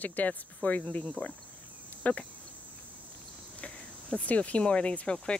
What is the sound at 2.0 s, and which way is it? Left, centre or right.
Speech, left.